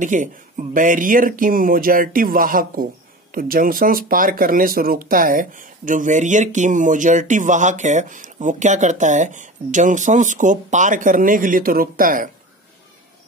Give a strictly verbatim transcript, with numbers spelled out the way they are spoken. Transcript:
देखिए बैरियर की मेजॉरिटी वाहक को तो जंक्शंस पार करने से रोकता है। जो बैरियर की मेजॉरिटी वाहक है वो क्या करता है, जंक्शंस को पार करने के लिए तो रोकता है।